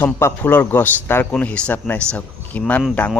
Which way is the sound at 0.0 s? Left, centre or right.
Left.